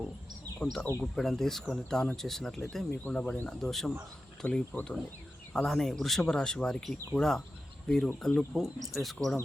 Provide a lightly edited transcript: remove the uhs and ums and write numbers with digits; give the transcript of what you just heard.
కొంత ఒక గుప్పెడంత వేసుకొని దానం చేసినట్లయితే మీకు ఉండబడిన దోషం తొలగిపోతుంది. అలానే వృషభ రాశి వారికి కూడా వీరు కల్లుప్పు వేసుకోవడం.